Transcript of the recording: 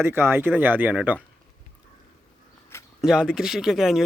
കായ്ക്കുന്ന ജാതിയാണ് കേട്ടോ. ജാതി കൃഷിക്കൊക്കെ.